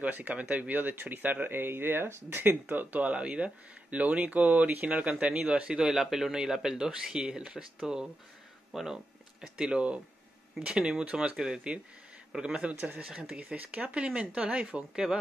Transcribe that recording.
Básicamente ha vivido de chorizar ideas toda la vida. Lo único original que han tenido ha sido el Apple I y el Apple II y el resto, bueno, estilo, ya no hay mucho más que decir. Porque me hace muchas veces esa gente que dice: "Es que Apple inventó el iPhone", ¿qué va?